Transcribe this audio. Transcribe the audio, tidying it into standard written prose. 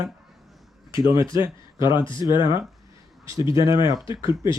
Kilometre garantisi veremem. İşte bir deneme yaptık. 45.